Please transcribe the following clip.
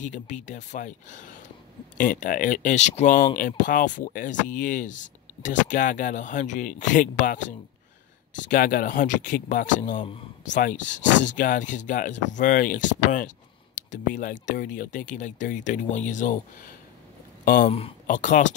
He can beat that fight. And as strong and powerful as he is, this guy got 100 kickboxing. This guy got 100 kickboxing fights. This guy is very experienced to be like 30. I think he's like 30, 31 years old. Acosta.